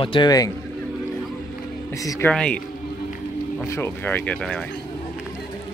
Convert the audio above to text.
Doing? This is great. I'm sure it'll be very good anyway.